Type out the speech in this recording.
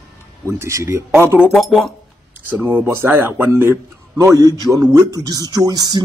Ntị chirie ọ tụrụ kpọkpọ sịrị n'ụbọchị anyị akwa nne na ọ ya eji ọnụ wee tụjisichuo isi.